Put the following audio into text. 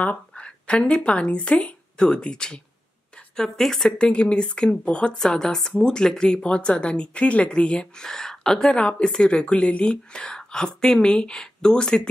आप ठंडे पानी से धो दीजिए। तो आप देख सकते हैं कि मेरी स्किन बहुत ज़्यादा स्मूथ लग रही है, बहुत ज़्यादा निखरी लग रही है। अगर आप इसे रेगुलरली हफ्ते में 2 से